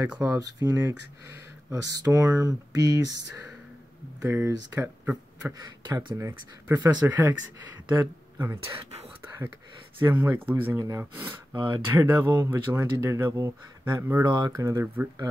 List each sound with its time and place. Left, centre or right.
0.0 s speech: centre
4.2 s speech: centre
9.9 s speech: centre